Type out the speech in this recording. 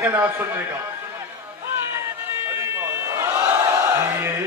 है नात सुनने का।